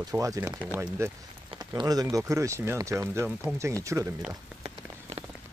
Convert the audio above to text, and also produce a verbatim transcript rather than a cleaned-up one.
좋아지는 경우가 있는데 어느 정도 걸으시면 점점 통증이 줄어듭니다.